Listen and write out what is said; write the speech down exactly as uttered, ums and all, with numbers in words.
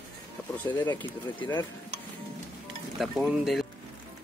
A proceder aquí a retirar el tapón del.